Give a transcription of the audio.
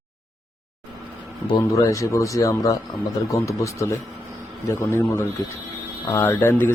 বন্ধুরা, এসে পড়েছি আমরা আমাদের গন্তব্যস্থলে। দেখো নির্মল রেলগেট, আর ডান দিকে।